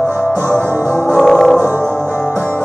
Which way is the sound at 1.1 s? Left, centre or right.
Centre.